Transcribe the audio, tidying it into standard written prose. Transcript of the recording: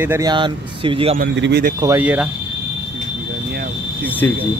इधर यहाँ शिव जी का मंदिर भी देखो भाई, ये रहा शिव जी।